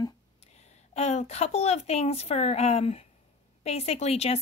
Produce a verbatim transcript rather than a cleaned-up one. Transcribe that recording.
A couple of things for um, basically just